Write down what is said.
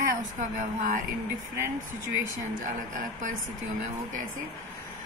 है उसका व्यवहार in different situations, अलग अलग परिस्थितियों में वो कैसे।